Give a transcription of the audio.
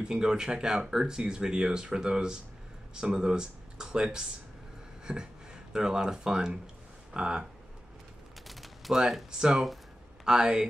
You can go check out Ertzie's videos for some of those clips. They're a lot of fun. But so I